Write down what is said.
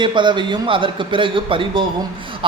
பதவியும் அதற்கு பிறகு பறிபோகும்.